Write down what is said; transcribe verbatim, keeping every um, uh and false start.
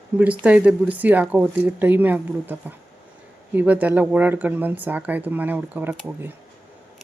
ಬಿಡಿಸ್ತಾ ಇದ್ದೆ, ಬಿಡಿಸಿ ಹಾಕೋ ಹೊತ್ತಿಗೆ ಟೈಮೇ ಆಗ್ಬಿಡುತ್ತಪ್ಪ. ಇವತ್ತೆಲ್ಲ ಓಡಾಡ್ಕೊಂಡು ಬಂದು ಸಾಕಾಯಿತು ಮನೆ ಹುಡ್ಕೊಬರಕ್ಕೆ ಹೋಗಿ.